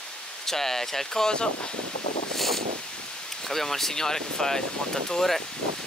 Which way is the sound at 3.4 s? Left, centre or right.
Centre.